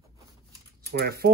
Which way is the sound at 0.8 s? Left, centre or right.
Right.